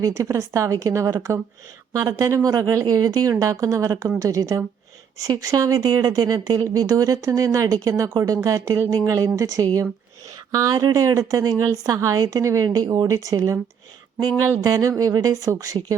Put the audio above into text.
വിധി പ്രസ്താവിക്കുന്നവർക്കും മർദ്ദനമുറകൾ എഴുതിയുണ്ടാക്കുന്നവർക്കും ദുരിതം. ശിക്ഷാവിധിയുടെ ദിനത്തിൽ വിദൂരത്തുനിന്ന് അടിക്കുന്ന കൊടുങ്കാറ്റിൽ നിങ്ങൾ എന്തു ചെയ്യും? ആരുടെ അടുത്ത് നിങ്ങൾ സഹായത്തിനു വേണ്ടി ഓടിച്ചെല്ലും? നിങ്ങൾ ധനം എവിടെ സൂക്ഷിക്കും?